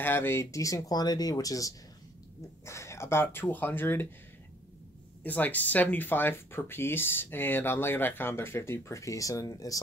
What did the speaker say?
Have a decent quantity, which is about 200. Is like 75 per piece, and on lego.com they're 50 per piece, and it's